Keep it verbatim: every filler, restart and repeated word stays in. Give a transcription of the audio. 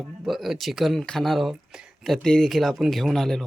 ब- चिकन खाणार आहोत, तर ते देखील आपण घेऊन आलेलो.